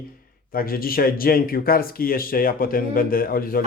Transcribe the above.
Także dzisiaj dzień piłkarski, jeszcze ja potem będę z